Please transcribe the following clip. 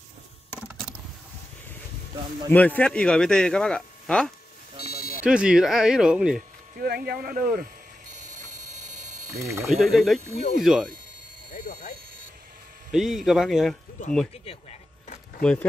10 phét IGBT các bác ạ. Hả? Chưa gì đã ấy rồi ông nhỉ? Chưa đánh nhau nó đơ rồi. Đấy đấy đấy đấy, úi rồi. Đấy các bác nhá. 10 phét.